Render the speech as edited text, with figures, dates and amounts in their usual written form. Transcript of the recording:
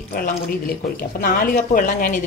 വെള്ളം കൂടി ഇതിലേക്ക് ഒഴിക്കാം. അപ്പോൾ 4 കപ്പ് വെള്ളം ഞാൻ ഇതിൽ